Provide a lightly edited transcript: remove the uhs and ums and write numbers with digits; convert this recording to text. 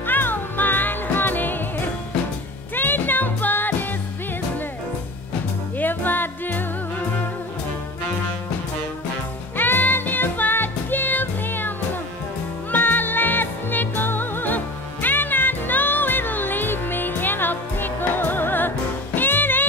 All mine, honey, tain't nobody's business if I do. And if I give him my last nickel, and I know it'll leave me in a pickle, it